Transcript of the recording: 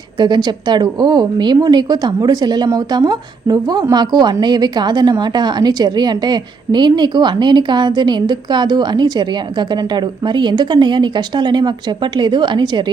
గగన్ చెప్తాడు. ఓ మేము నీకు తమ్ముడు చెల్లెలమవుతాము, నువ్వు మాకు అన్నయ్యవి కాదన్నమాట అని చెర్రీ అంటే, నేను నీకు అన్నయ్యని కాదని ఎందుకు కాదు అని చెర్రీ గగన్ అంటాడు. మరి ఎందుకన్నయ్య నీ కష్టాలనే మాకు చెప్పట్లేదు అని చెర్రీ.